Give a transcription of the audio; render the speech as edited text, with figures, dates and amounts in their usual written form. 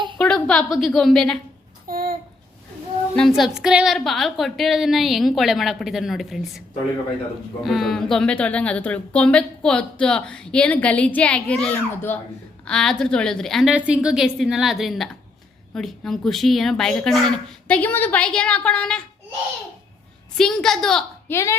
ಕೊಡೋಕ್ ಪಾಪಗೆ ಗೊಂಬೆನ. ನಮ್ಮ subscriber ball ಕೊಟ್ಟಿರೋದನ್ನ ಹೆಂಗೆ ಕೊಳೆ ಮಾಡಾಕ್ಬಿಟ್ಟಿದ್ದಾರೆ ನೋಡಿ ಫ್ರೆಂಡ್ಸ್. ತೊಳಿಬೇಕಾಯ್ತು ಅದು ಗೊಂಬೆ. ಗೊಂಬೆ ತೊಳ್ದಂಗೆ ಅದು ತೊಳೆ. ಗೊಂಬೆ ಕೊತ್ತು ಏನು ಗಲೀಜೇ ಆಗಿರಲಿಲ್ಲ ಮುದ್ದು, ಆದ್ರೂ ತೊಳೆದ್ರಿ. ಅಂದರೆ ಸಿಂಕು ಗೇಸ್ತಿದ್ನಲ್ಲ ಅದರಿಂದ. ನೋಡಿ, ನಮ್ಮ ಖುಷಿ ಏನೋ ಬಾಯಿಗೆ ಹಾಕೊಂಡಿದ್ದಾನೆ. ತೆಗಿ ಮುದ್ದು, ಬಾಯಿಗೆ ಏನೋ ಹಾಕೊಂಡವನೆ. ಸಿಂಕ್ ಅದು ಏನು.